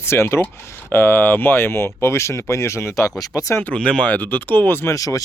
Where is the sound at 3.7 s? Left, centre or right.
Centre; by 4.9 s left.